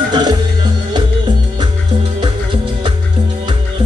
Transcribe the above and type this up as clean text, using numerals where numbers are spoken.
Del amor.